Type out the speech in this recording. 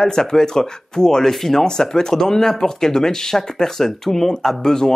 Ça peut être pour les finances, ça peut être dans n'importe quel domaine. Chaque personne, tout le monde a besoin.